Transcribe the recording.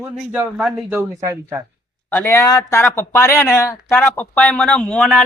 હું નહીં જાઉં, મારે નહીં જવું નિશાળ વિચાર. અલ્યા, તારા પપ્પા રે ને, તારા પપ્પાએ મને મોન.